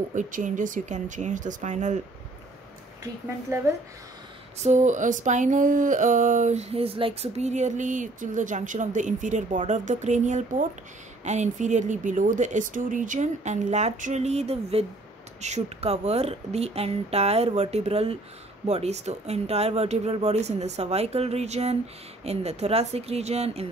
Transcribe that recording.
It changes, you can change the spinal treatment level. So spinal is like superiorly till the junction of the inferior border of the cranial port and inferiorly below the S2 region, and laterally the width should cover the entire vertebral bodies. So entire vertebral bodies in the cervical region, in the thoracic region, in